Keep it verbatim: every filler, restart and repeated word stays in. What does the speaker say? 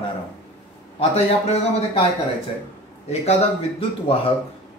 आहोत. आता या प्रयोगामध्ये काय करायचं आहे, एखादा विद्युत वाहक.